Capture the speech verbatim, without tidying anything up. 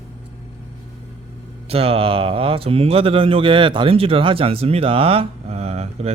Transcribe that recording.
자, 전문가들은 요게 다림질을 하지 않습니다. 아, 그래.